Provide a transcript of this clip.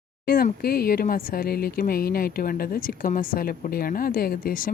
ഇനി നമുക്ക് ഈ ഒരു മസാലയിലേക്ക് മെയിനായിട്ട് വേണ്ടത് ചിക്കൻ മസാലപ്പൊടിയാണ്. അത് ഏകദേശം